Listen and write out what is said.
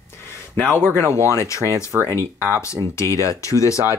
Now we're going to want to transfer any apps and data to this iPad.